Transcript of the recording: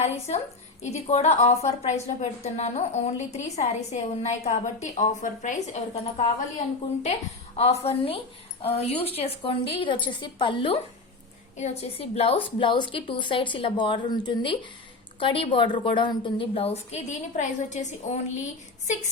శారీస్ ఇది కూడా offer price లో పెడుతున్నాను. ఓన్లీ 3 శారీస్ ఏ ఉన్నాయి కాబట్టి ఆఫర్ ప్రైస్. ఎవరికైనా కావాలి అనుకుంటే ఆఫర్ ని యూజ్ చేసుకోండి. ఇది వచ్చేసి పళ్ళు, ఇది వచ్చేసి బ్లౌజ్. బ్లౌజ్ కి 2 సైడ్స్ ఇలా బార్డర్ ఉంటుంది, కడి బార్డర్ కూడా ఉంటుంది బ్లౌజ్ కి. దీని ప్రైస్ వచ్చేసి ఓన్లీ 6.